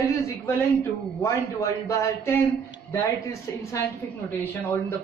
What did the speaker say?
Is equivalent to 1 divided by 10, that is in scientific notation or in the